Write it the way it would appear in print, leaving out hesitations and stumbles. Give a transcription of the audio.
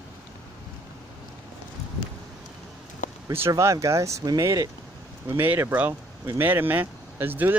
We survived, guys. We made it. We made it, bro. We made it, man. Let's do this.